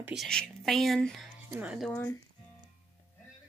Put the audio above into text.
Piece of shit fan and my other one.